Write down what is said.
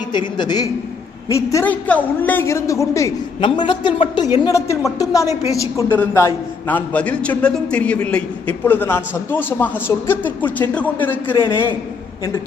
தெரிந்தது. நீ திரைக்கு உள்ளே இருந்து கொண்டு நம்மிடத்தில் மட்டும் என்னிடத்தில் மட்டும்தானே பேசிக் கொண்டிருந்தாய். நான் பதில் சொன்னதும் தெரியவில்லை. இப்பொழுது நான் சந்தோஷமாக சொர்க்கத்திற்குள் சென்று கொண்டிருக்கிறேனே என்று.